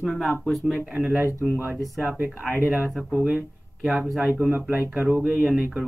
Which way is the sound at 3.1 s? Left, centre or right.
Centre.